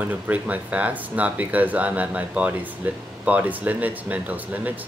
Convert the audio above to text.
Going to break my fast, not because I'm at my body's limits, mental's limits.